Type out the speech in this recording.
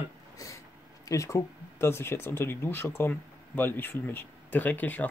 Ich gucke, dass ich jetzt unter die Dusche komme, weil ich fühle mich dreckig nach.